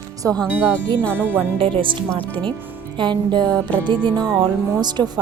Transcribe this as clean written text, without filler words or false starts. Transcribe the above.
So ಹಾಗಾಗಿ ನಾನು one day rest ಮಾಡ್ತೀನಿ. ಆ್ಯಂಡ್ ಪ್ರತಿದಿನ ಆಲ್ಮೋಸ್ಟ್.